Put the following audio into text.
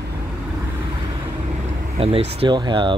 And they still have